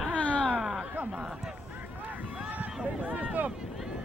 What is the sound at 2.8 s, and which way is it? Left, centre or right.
Run, right.